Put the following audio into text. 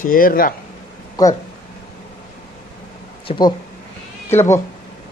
சேர்றா, உட்கார். சரி போ, கீழே போ.